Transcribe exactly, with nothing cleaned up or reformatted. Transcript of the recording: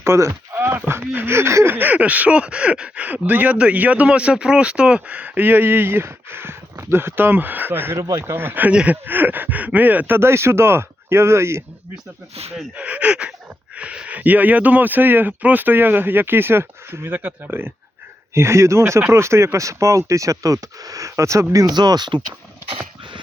Под... Офігеть! Що? Да Я, я думав, це просто. Я, я, я... Там. Так, вирубай камеру. Ні. Ні, та дай сюди. Я, Місце преступлення. я, я думав, це я просто я, якийсь. Що мені така треба? Я, я думав, це просто якась палтися тут. А це, блін, заступ.